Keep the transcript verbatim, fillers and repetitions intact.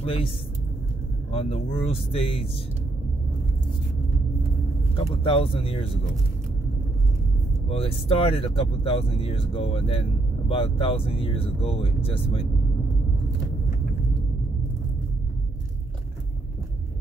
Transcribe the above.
Place on the world stage a couple thousand years ago. Well, it started a couple thousand years ago, and then about a thousand years ago, it just went.